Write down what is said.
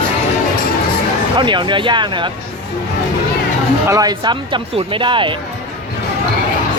ข้าวเหนียวเนื้อย่างนะครับ อร่อยซ้ำจำสูตรไม่ได้